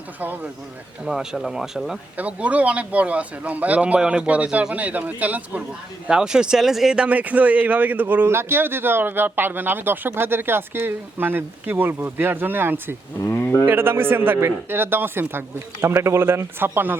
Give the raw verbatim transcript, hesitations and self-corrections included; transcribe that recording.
স্বভাবের গরু একটা। মাশাআল্লাহ মাশাআল্লাহ। এবং গরু অনেক বড় আছে, লম্বা লম্বায় অনেক বড়, দিতে পারবে না এই দামে, চ্যালেঞ্জ করব। অবশ্যই চ্যালেঞ্জ এই দামে কিন্তু এইভাবে কিন্তু গরু না কেউ দিতে পারবে- পারবে না। আমি দর্শক ভাইদেরকে আজকে মানে কি বলবো দেওয়ার জন্য আনছি। এটার দাম কি সেম থাকবে? এটার দামও সেম থাকবে। দামটা একটু বলে দেন। ছাপ্পান্ন।